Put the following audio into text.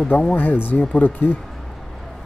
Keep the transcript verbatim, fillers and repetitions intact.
Vou dar uma resinha por aqui.